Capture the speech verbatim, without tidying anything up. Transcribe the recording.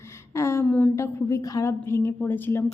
মনটা খুবই খারাপ, ভেঙে পড়েছিলাম।